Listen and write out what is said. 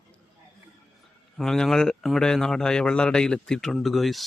അങ്ങനെ ഞങ്ങൾ ഞങ്ങളുടെ നാടായ വെള്ളറടയിൽ എത്തിയിട്ടുണ്ട് ഗൈസ്.